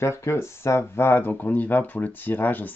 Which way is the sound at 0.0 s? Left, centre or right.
Left.